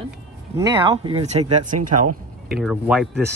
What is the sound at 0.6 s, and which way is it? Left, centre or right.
Speech, centre.